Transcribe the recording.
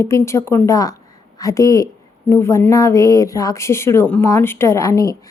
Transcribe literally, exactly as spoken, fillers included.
కనిపించకుండా. అదే నువ్వన్నావే రాక్షసుడు, మాన్స్టర్ అని.